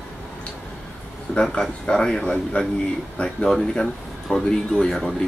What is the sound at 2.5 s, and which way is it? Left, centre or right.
Speech, left.